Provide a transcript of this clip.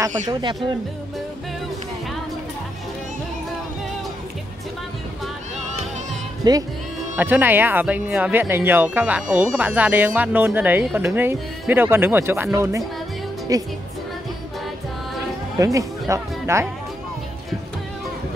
Còn chỗ đẹp hơn. Đi. Ở chỗ này á, ở bệnh viện này nhiều các bạn ốm, các bạn ra đây các bạn nôn ra đấy, con đứng đấy, biết đâu con đứng vào chỗ bạn nôn đấy. Đi. Đứng đi. Đó, đấy.